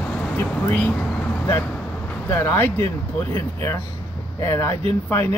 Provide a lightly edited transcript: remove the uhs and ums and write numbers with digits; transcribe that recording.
debris that I didn't put in there, and I didn't find